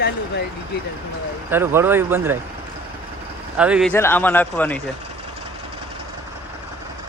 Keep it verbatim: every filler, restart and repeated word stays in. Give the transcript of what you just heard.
ચાલુ ભાઈ, ડિજિટલ. તારું ભળવાયું બંધ રાખ. આવી ગઈ છે ને, આમાં નાખવાની છે.